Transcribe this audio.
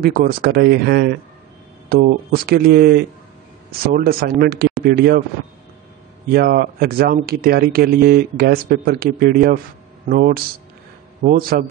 भी कोर्स कर रहे हैं तो उसके लिए सोल्ड असाइनमेंट की पीडीएफ या एग्ज़ाम की तैयारी के लिए गैस पेपर की पीडीएफ, नोट्स, वो सब।